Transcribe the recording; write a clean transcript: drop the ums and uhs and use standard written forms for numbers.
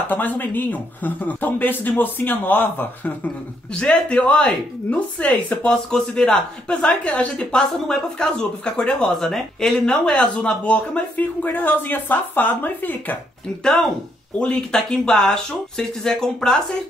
Tá mais ou meninho. Tá um beijo de mocinha nova. Gente, oi, não sei se eu posso considerar. Apesar que a gente passa não é pra ficar azul, é pra ficar cor-de-rosa, né? Ele não é azul na boca, mas fica um cor-de-rosinha safado, mas fica. Então, o link tá aqui embaixo. Se vocês quiserem comprar, vocês